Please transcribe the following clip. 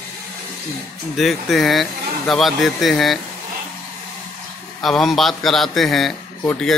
देखते हैं, दवा देते हैं। अब हम बात कराते हैं कोटिया।